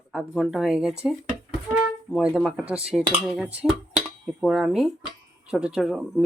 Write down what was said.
আধ ঘন্টা হয়ে গেছে, ময়দা মাখাটা সেট হয়ে গেছে। এরপর আমি ছোটো ছোটো।